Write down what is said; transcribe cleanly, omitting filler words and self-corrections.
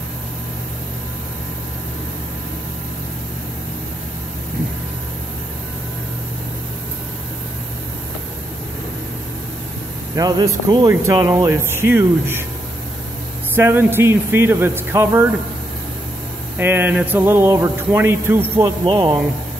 Now this cooling tunnel is huge. 17 feet of it's covered, and it's a little over 22 foot long.